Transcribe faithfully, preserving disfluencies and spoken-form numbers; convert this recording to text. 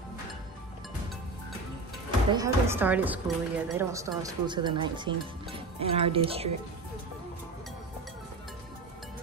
They haven't started school yet. They don't start school till the nineteenth in our district.